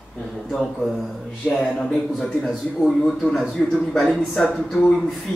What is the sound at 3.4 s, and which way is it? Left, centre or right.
Speech, centre.